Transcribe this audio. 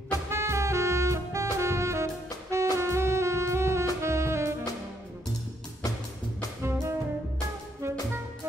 (no speech)